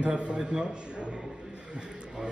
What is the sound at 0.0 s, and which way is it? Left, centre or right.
Speech, right.